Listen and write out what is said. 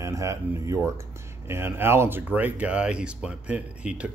Manhattan, New York. And Alan's a great guy. He took